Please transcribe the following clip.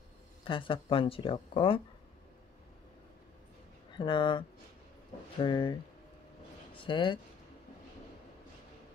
다섯 번 줄였고 하나, 둘, 셋.